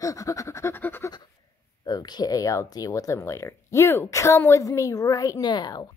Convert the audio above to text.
Okay, I'll deal with him later. You, come with me right now.